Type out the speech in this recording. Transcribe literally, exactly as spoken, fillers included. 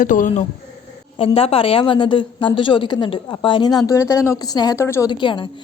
തോന്നുന്നു. എന്താ പറയാൻ വന്നത്? നന്ദു ചോദിക്കുന്നുണ്ട്. അപ്പോൾ അനി നന്ദുവിനെ തന്നെ നോക്കി സ്നേഹത്തോട് ചോദിക്കുകയാണ്.